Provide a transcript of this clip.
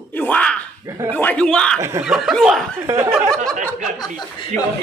Iwa! Iwa, iwa! Iwa!